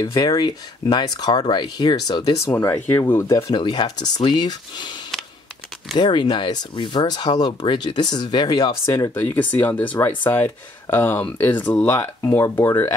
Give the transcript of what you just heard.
Very nice card right here. So this one right here, we will definitely have to sleeve. Very nice. Reverse Holo Brigette. This is very off-centered though. You can see on this right side, it is a lot more border.